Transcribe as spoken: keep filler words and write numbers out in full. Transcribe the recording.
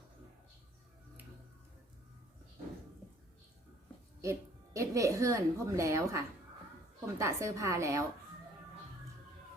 เอ็ดเอ็ดเวเฮิร์นผมแล้วค่ะ ผมตะเสื้อผ้าแล้ว